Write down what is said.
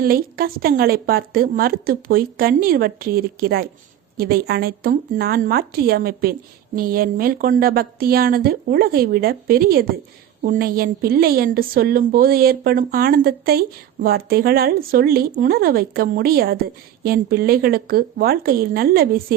கஷ்டங்களை பார்த்து மறுத்து போய் கண்ணீர் வற்றியிருக்கிறாய். இதை அனைத்தும் நான் மாற்றி அமைப்பேன். நீ என் மேல் கொண்ட பக்தியானது உலகை விட பெரியது. உன்னை என் பிள்ளை என்று சொல்லும் போது ஏற்படும் ஆனந்தத்தை வார்த்தைகளால் சொல்லி உணர வைக்க முடியாது. என் பிள்ளைகளுக்கு வாழ்க்கையில் நல்ல விஷயம்.